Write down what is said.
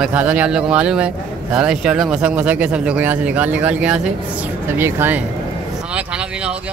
खाता नहीं, आप लोग को मालूम है, सारा स्टार्टर मसक मसक के सब देखो यहाँ से निकाल निकाल के यहाँ से सब ये खाए हैं। हमारा खाना पीना हो गया।